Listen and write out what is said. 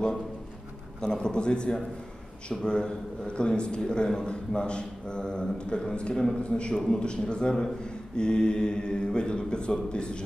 Була дана пропозиція, щоб Калинівський ринок наш, МТК Калинівський ринок знайшов внутрішні резерви і виділив 500 тисяч.